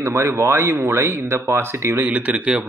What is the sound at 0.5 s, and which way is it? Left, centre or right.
Speech, right.